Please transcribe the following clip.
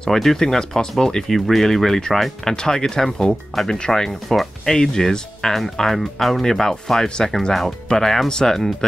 So I do think that's possible if you really, really try. And Tiger Temple, I've been trying for ages and I'm only about 5 seconds out, but I am certain that